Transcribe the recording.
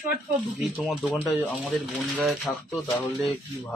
যদি তোমার দোকানটা আমাদের বনগাঁয় থাকতো তাহলে কি ভালো।